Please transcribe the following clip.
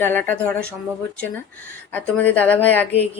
ডালাটা ধরা সম্ভব হচ্ছে না। আর তোমাদের দাদাভাই আগে এগিয়ে।